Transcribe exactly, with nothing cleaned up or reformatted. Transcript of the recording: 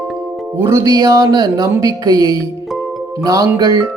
உறுதியான நம்பிக்கையை நாங்கள்.